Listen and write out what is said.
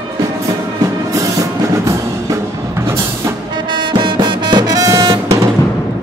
(no speech)